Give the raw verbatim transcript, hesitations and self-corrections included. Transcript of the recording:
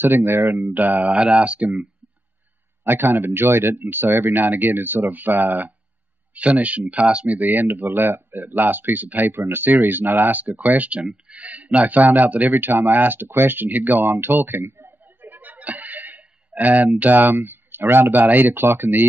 Sitting there, and uh, I'd ask him, I kind of enjoyed it, and so every now and again he'd sort of uh, finish and pass me the end of the la- last piece of paper in a series, and I'd ask a question. And I found out that every time I asked a question, he'd go on talking. And um, around about eight o'clock in the